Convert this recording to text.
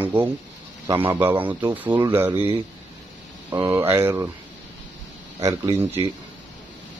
Kangkung sama bawang itu full dari air kelinci.